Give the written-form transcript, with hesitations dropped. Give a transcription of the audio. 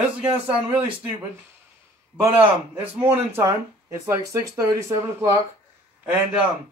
This is gonna sound really stupid, but it's morning time. It's like 6:30, 7 o'clock, and